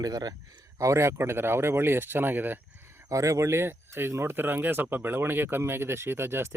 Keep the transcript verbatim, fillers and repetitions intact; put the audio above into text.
ಅವರೇ ಹಾಕ್ಕೊಂಡಿದ್ದಾರೆ. ಅವರೇ ಬಳ್ಳಿ ಎಷ್ಟು ಚೆನ್ನಾಗಿದೆ. ಅವರೇ ಬಳ್ಳಿ ಈಗ ನೋಡ್ತಿರೋಂಗೆ ಸ್ವಲ್ಪ ಬೆಳವಣಿಗೆ ಕಮ್ಮಿ ಆಗಿದೆ, ಶೀತ ಜಾಸ್ತಿ.